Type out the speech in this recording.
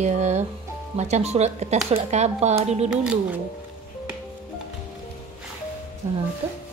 Ya, macam surat kertas surat khabar dulu-dulu. Ha, tu.